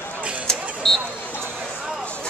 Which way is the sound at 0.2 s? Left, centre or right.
Right.